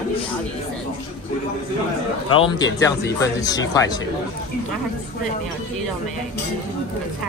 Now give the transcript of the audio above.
然后我们点这样子一份是7块钱。然后它这里面有鸡肉，没有菜。